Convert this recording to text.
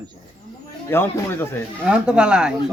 এখন কেমন হইতাছে? এখন তো ভালাই।